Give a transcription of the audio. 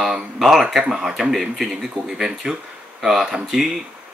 Đó là cách mà họ chấm điểm cho những cái cuộc event trước. Thậm chí.